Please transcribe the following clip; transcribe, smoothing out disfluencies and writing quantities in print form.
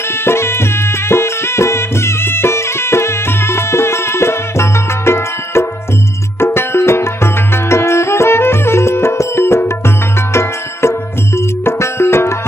(no speech)